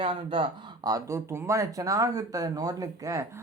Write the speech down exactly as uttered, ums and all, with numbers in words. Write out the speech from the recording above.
ಅದು ತುಂಬಾ ಚೆನ್ನಾಗಿರ್ತದೆ ನೋಡಲಿಕ್ಕೆ.